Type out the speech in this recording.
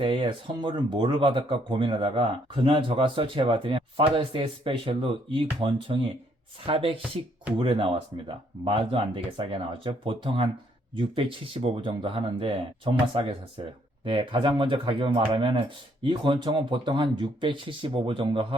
Day에 선물을 뭐를 받을까 고민하다가 그날 제가 search해봤더니 Father's Day special로 이 권총이 419불에 나왔습니다. 말도 안 되게 싸게 나왔죠. 보통 한 675불 정도 하는데 정말 싸게 샀어요. 네, 가장 먼저 가격을 말하면은 이 권총은 보통 한 675불 정도.